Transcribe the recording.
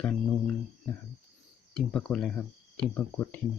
การนูนนะครับ จึงปรากฏอะไรครับ จึงปรากฏเห็นไหม